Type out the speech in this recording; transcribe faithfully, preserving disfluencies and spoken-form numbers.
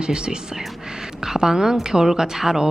수 있어요. 가방은 겨울과 잘